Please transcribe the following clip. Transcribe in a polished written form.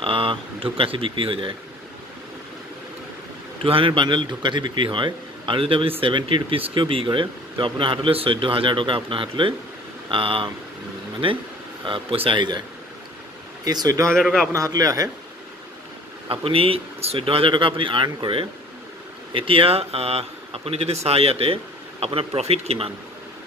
ধূপকাঠি বিক্ৰী হৈ যায়। 200 বাণ্ডেল ধূপকাঠি বিক্ৰী হয়। আৰু যদি আপুনি 70 ৰুপিজকৈও বিক্ৰী কৰে, তো আপোনাৰ হাতলৈ 14,000 টকা আপোনাৰ হাতলৈ মানে পইচা আহি যায়। এই 14,000 টকা আপোনাৰ হাতলৈ আহে। আপুনি 14,000 টকা আপুনি আৰ্ণ কৰে। এতিয়া আপুনি যদি চায়, ইয়াতে আপোনাৰ প্ৰফিট কিমান?